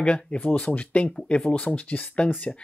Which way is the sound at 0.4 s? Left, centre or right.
Left.